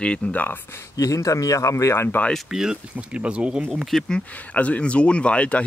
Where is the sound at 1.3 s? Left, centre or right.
Left.